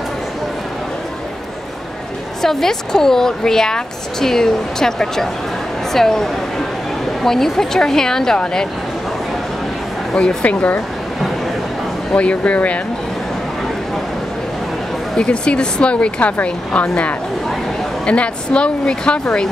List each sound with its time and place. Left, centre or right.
2.4 s a woman's voice: centre
10.1 s speech: left
10.5 s speech: left
12.1 s speech: left
15.1 s speech: centre